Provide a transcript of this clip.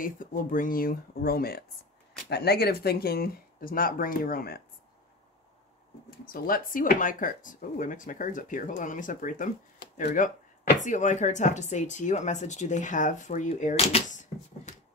Faith will bring you romance. That negative thinking does not bring you romance. So let's see what my cards... Oh, I mixed my cards up here. Hold on, let me separate them. There we go. Let's see what my cards have to say to you. What message do they have for you, Aries?